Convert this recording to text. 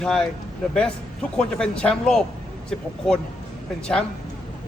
ไทย the best ทุกคนจะเป็นแชมป์โลก 16 คนเป็นแชมป์